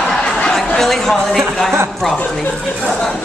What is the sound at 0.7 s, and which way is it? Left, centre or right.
A woman's voice, centre.